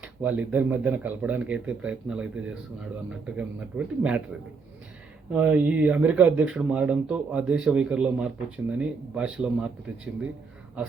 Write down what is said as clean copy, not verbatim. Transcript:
వాళ్ళిద్దరి మధ్యన కలపడానికి అయితే ప్రయత్నాలు అయితే చేస్తున్నాడు అన్నట్టుగా ఉన్నటువంటి మ్యాటర్ ఇది. ఈ అమెరికా అధ్యక్షుడు మారడంతో ఆ దేశ వైఖరిలో మార్పు వచ్చిందని, భాషలో మార్పు తెచ్చింది. ఆ.